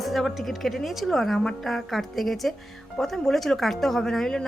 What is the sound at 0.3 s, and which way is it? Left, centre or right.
Speech, centre.